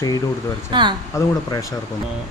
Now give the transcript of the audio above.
Shade കൊടുത്ത് വരച്ച അതും കൂടെ പ്രേക്ഷകർക്കൊന്ന്.